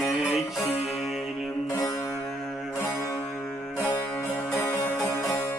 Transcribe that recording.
Çekilmez.